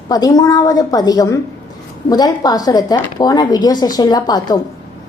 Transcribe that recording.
13வது பதிகம் முதல் பாசுரத்தை போன வீடியோ செஷனில் பார்த்தோம்.